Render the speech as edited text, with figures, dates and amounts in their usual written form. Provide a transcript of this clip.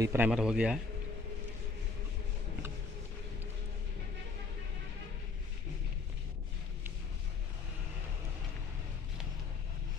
Primer हो गया है।